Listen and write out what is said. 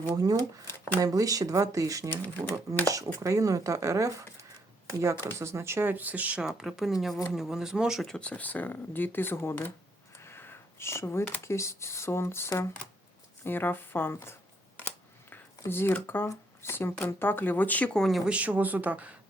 Вогню найближчі 2 тижні між Україною та РФ, як зазначають в США? Припинення вогню. Вони зможуть оце все дійти згоди? Швидкість, сонце, Ієрофант. Зірка, сім пентаклів. Очікування вищого суда.